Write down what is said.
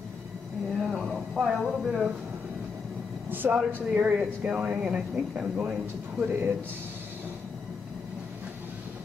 And I'm going to apply a little bit of solder to the area it's going, and I think I'm going to put it